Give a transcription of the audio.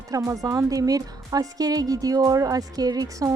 Ramazan Demir askere gidiyor. Askerlik son.